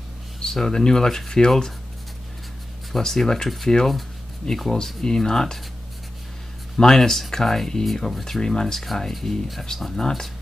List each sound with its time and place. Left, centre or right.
0.4 s speech: centre
2.9 s speech: centre
5.0 s speech: centre
6.8 s speech: centre